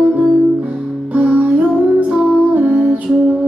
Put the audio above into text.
다 용서해줘.